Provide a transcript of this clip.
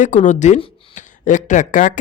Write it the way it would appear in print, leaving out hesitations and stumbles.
কোনো দিন একটা কাক।